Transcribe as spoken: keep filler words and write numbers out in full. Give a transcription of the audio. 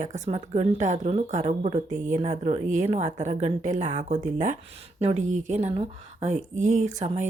ಅಕಸ್ಮಾತ್ ಗಂಟಾದ್ರೂ ಕರಗ್ಬಿಡುತ್ತೆ, ಏನಾದರೂ ಏನು ಆ ಥರ ಗಂಟೆಲ್ಲ ಆಗೋದಿಲ್ಲ. ನೋಡಿ, ಹೀಗೆ ನಾನು ಈ ಸಮಯ.